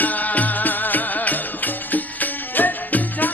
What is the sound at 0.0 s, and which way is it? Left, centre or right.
Music, left.